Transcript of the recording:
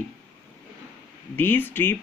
These tree